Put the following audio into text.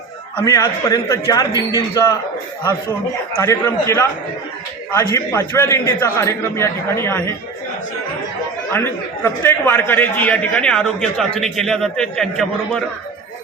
आम्ही आजपर्यंत चार दिंडींचा हा कार्यक्रम केला. आज ही पाचव्या दिंडीचा कार्यक्रम या ठिकाणी आहे आणि प्रत्येक वारकऱ्याची या ठिकाणी आरोग्य चाचणी केल्या जाते. त्यांच्याबरोबर.